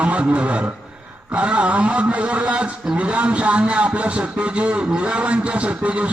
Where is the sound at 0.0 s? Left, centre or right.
Right.